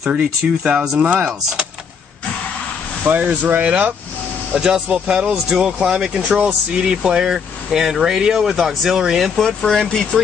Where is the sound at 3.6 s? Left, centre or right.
Right; by 9.3 s centre.